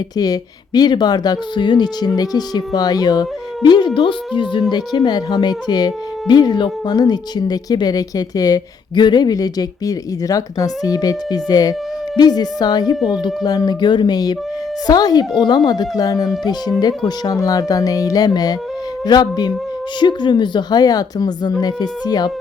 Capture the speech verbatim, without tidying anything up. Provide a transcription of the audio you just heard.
Bir bardak suyun içindeki şifayı, bir dost yüzündeki merhameti, bir lokmanın içindeki bereketi görebilecek bir idrak nasip et bize. Bizi sahip olduklarını görmeyip sahip olamadıklarının peşinde koşanlardan eyleme. Rabbim, şükrümüzü hayatımızın nefesi yap.